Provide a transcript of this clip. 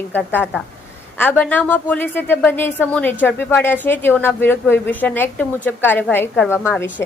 કરતા હતા. આ બનાવમાં પોલીસે તે બંને ઇસમોને ઝડપી પાડ્યા છે. તેઓના વિરુદ્ધ પ્રોહિબિશન એક્ટ મુજબ કાર્યવાહી કરવામાં આવી છે.